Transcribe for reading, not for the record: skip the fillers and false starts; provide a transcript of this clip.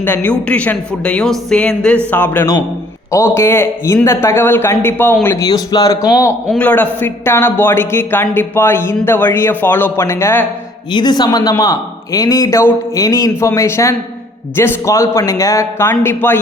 இந்த நியூட்ரிஷன் ஃபுட்டையும் சேர்ந்து சாப்பிடணும். ஓகே, இந்த தகவல் கண்டிப்பாக உங்களுக்கு யூஸ்ஃபுல்லாக இருக்கும். உங்களோட ஃபிட்டான பாடிக்கு கண்டிப்பாக இந்த வழியை ஃபாலோ பண்ணுங்கள். இது சம்மந்தமாக any doubt, any information just call பண்ணுங்கள். கண்டிப்பாக.